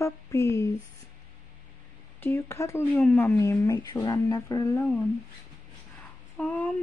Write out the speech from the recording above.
Puppies, do you cuddle your mummy and make sure I'm never alone? Oh.